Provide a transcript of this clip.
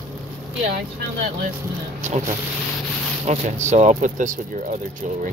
Yeah, I found that last minute. Okay. Okay, so I'll put this with your other jewelry.